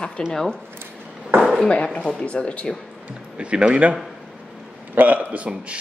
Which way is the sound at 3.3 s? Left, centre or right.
Right.